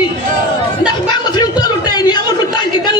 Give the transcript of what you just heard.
Ndax Bamba fi mu tollu tey nii amatul tànki.